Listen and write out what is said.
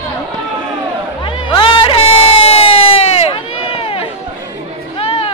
Allez!